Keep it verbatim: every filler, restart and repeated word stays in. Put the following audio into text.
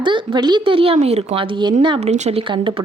அது வெளியே தெரியாமல் இருக்கும். அது என்ன அப்படின்னு சொல்லி கண்டுபிடி.